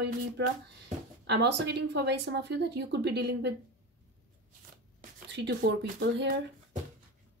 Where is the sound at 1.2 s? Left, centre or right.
Right.